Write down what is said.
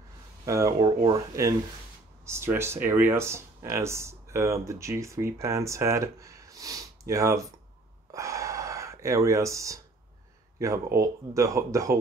or in stress areas as the G3 pants had. You have areas, you have all the whole.